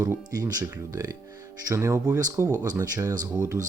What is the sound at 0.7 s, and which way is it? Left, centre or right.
Speech, right.